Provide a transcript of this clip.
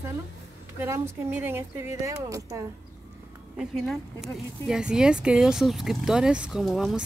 Salud. Esperamos que miren este video hasta el final. Y así es, queridos suscriptores, como vamos.